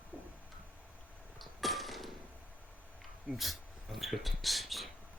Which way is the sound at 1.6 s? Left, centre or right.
Centre.